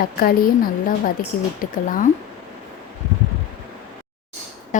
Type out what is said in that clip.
தக்காளியும் நல்லா வதக்கி விட்டுக்கலாம்.